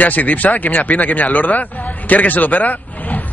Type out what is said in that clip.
Πιάσει δίψα και μια πείνα και μια λόρδα και έρχεσαι εδώ πέρα.